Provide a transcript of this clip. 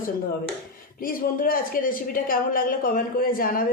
পছন্দ হবে। প্লিজ বন্ধুরা, আজকের রেসিপিটা কেমন লাগলো কমেন্ট করে জানাবে।